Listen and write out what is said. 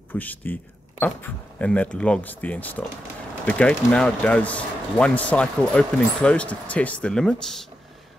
Push the up and that logs the endstop. The gate now does one cycle open and close to test the limits.